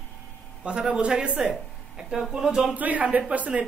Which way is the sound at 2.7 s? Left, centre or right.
Right.